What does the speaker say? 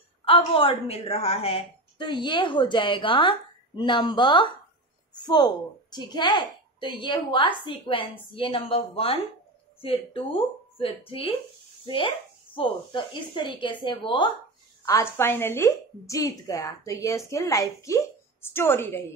Award मिल रहा है। तो ये हो जाएगा नंबर 4। ठीक है, तो ये हुआ सीक्वेंस, ये नंबर 1, फिर 2, फिर 3, फिर 4। तो इस तरीके से वो आज फाइनली जीत गया। तो ये उसके लाइफ की स्टोरी रही।